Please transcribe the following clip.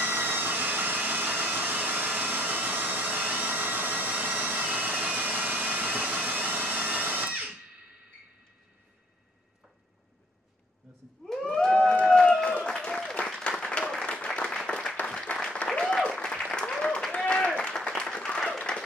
Merci.